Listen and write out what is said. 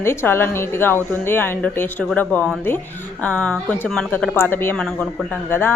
చాలా నీట్గా అవుతుంది అండ్ టేస్ట్ కూడా బాగుంది. కొంచెం మనకు అక్కడ పాత బియ్యం మనం కొనుక్కుంటాం కదా.